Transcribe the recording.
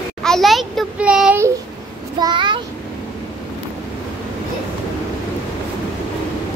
I like to play. Bye.